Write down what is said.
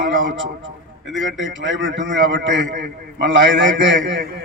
కావచ్చు. ఎందుకంటే క్లైమేట్ ఉంది కాబట్టి మళ్ళీ ఐదైతే.